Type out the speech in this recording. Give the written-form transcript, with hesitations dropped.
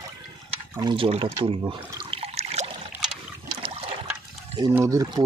আমি জলটা তুলব। এই নদীর।